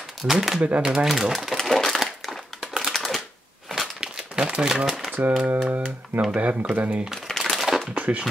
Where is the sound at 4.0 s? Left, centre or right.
Centre.